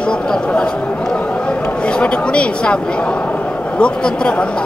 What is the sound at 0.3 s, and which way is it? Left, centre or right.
Speech, centre.